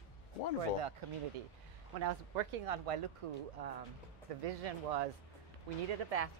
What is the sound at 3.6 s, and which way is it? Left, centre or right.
Speech, right.